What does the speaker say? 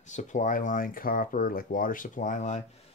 supply line copper, like water supply line.